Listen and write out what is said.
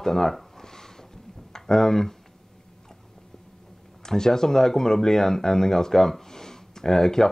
Den här. Det känns som det här kommer att bli en ganska kraftig.